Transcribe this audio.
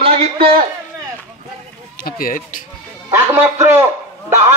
ᱞᱟᱹᱜᱤᱫ ᱛᱮ ᱮᱠᱢᱟᱛᱨᱚ ᱰᱟᱦᱟᱨ᱾